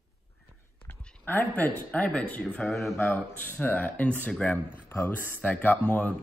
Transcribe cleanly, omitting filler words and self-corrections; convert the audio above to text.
I bet you've heard about Instagram posts that got more